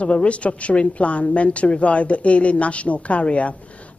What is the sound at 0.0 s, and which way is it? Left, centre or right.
A woman's voice, left.